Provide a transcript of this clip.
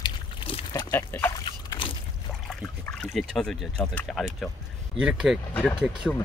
이게 저수지요, 저수지 아래쪽. 이렇게 키우면.